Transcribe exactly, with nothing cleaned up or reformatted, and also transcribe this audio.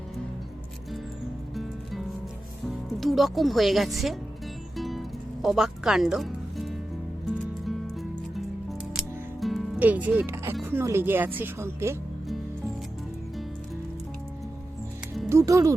দুরকম হয়ে গেছে, অবাক কাণ্ড। এই যে এটা এখনো লেগে আছে সঙ্গে দুটো।